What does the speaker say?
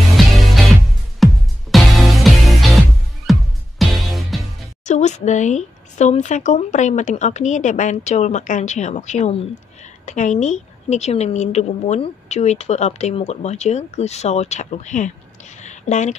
សួស្តី សូមស្វាគមន៍ប្រិយមិត្តទាំងអស់គ្នាដែលបានចូលមកកាន់ Channel របស់ខ្ញុំ។ ថ្ងៃនេះនាងខ្ញុំនឹងមានរូបមន្តជួយធ្វើឲ្យផ្ទៃមុខរបស់យើងគឺសឆាប់រហ័ស ដែលនៅ